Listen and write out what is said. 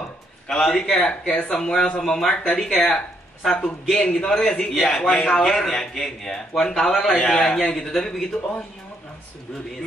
Kalau Jadi kayak Samuel sama Mark tadi kayak satu gen gitu, ngerti gak sih? Iya, Kayak one color. Gen ya, gen ya. One color lah istilahnya gitu. Tapi begitu, oh iya, langsung berbeda.